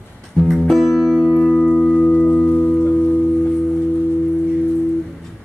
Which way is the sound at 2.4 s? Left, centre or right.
Left.